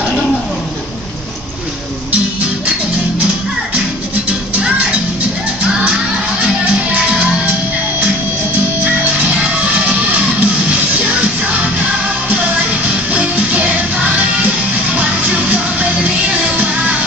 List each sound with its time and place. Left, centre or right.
8.8 s music: right
13.1 s music: right
15.5 s music: right